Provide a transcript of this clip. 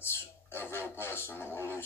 A real person or